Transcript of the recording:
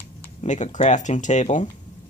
Make a crafting table.